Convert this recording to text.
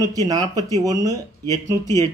741 808.